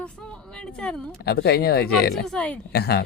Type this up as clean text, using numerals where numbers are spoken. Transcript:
ദിവസം മേടിച്ചായിരുന്നു. അത് കഴിഞ്ഞ ആഴ്ചയല്ലേ? കുറച്ച് ദിവസമായി. ആ.